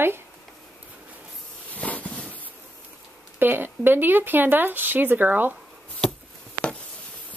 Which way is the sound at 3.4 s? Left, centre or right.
Right.